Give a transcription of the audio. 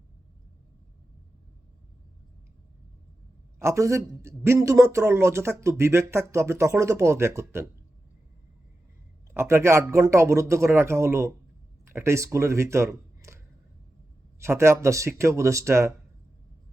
আপনার যদি বিন্দুমাত্র লজ্জা থাকতো, বিবেক থাকতো, আপনি তখনই তো পদত্যাগ করতেন। আপনাকে 8 ঘন্টা অবরুদ্ধ করে রাখা হলো একটা স্কুলের ভিতর, সাথে আপনার শিক্ষা উপদেষ্টা।